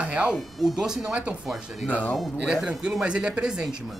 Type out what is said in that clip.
Na real, o doce não é tão forte, tá ligado? Não, não é. Ele é tranquilo, mas ele é presente, mano.